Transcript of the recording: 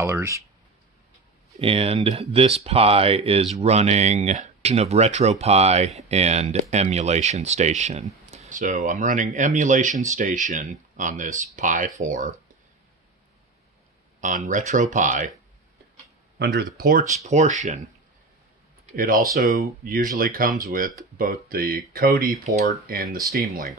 And this Pi is running of RetroPie and EmulationStation. So I'm running EmulationStation on this Pi 4 on RetroPie. Under the ports portion, it also usually comes with both the Kodi port and the Steam Link.